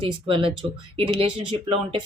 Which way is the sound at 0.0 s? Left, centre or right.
Right.